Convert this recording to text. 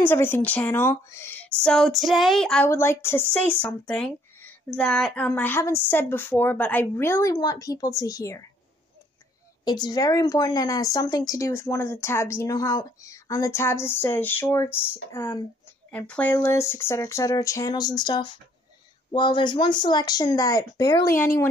Everything channel. So today I would like to say something that I haven't said before, but I really want people to hear. It's very important and has something to do with one of the tabs. You know how on the tabs it says shorts and playlists, etc., etc., channels and stuff? Well, there's one selection that barely anyone